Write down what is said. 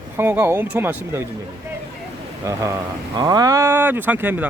황어가 엄청 많습니다, 요즘 여기. 아하, 아주 상쾌합니다.